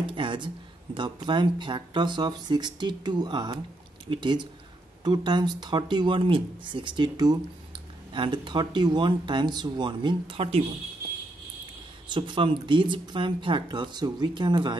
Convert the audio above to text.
As the prime factors of 62 are, it is 2 times 31 mean 62 and 31 times 1 mean 31. So from these prime factors we can write.